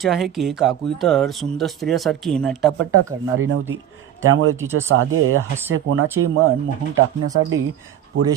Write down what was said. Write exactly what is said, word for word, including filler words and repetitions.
आहे की काकू इतर सुंदर स्त्रियासारखी नट्टापट्टा करणारी नव्हती. त्यामुळे तिचे साधे हास्य कोणाचेही मन मोहून टाकण्यासाठी पुरेसे.